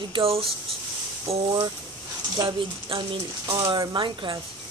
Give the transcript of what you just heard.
Ghost or Minecraft.